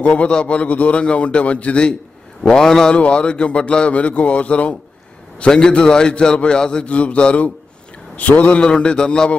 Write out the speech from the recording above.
కోపతాపాలకు దూరంగా ఉంటే మంచిది. వాహనాలు, ఆరోగ్యం పట్ల మెలకువ అవసరం. సంగీత సాహిత్యాలపై ఆసక్తి చూపుతారు. సోదరుల నుండి ధనలాభం.